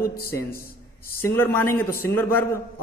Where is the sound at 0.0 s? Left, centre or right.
Left.